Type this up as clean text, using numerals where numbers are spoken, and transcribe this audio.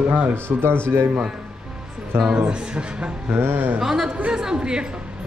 Ha, Sultan Süleyman. Tamam. He. А он откуда сам приехал?